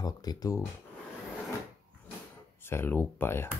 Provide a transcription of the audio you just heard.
Waktu itu saya lupa ya.